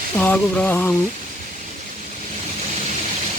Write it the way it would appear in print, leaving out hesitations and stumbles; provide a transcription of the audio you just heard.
వాగు ప్రవాహము.